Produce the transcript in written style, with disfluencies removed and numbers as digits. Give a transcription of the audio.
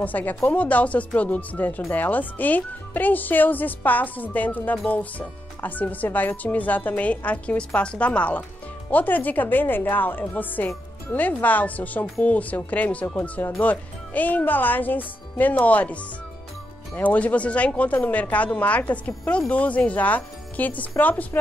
Consegue acomodar os seus produtos dentro delas e preencher os espaços dentro da bolsa. Assim você vai otimizar também aqui o espaço da mala. Outra dica bem legal é você levar o seu shampoo, o seu creme, o seu condicionador em embalagens menores. Hoje você já encontra no mercado marcas que produzem já kits próprios para